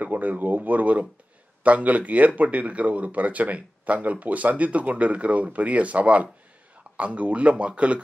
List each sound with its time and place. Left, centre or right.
0.0 s speech: right